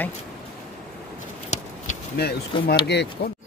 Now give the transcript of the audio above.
नहीं, उसको मार के कौन?